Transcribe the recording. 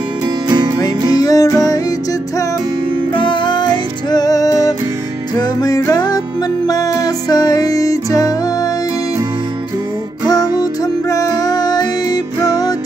ไม่มีอะไรจะทำร้ายเธอ เธอไม่รับมันมาใส่ใจ ถูกเขาทำร้ายเพราะ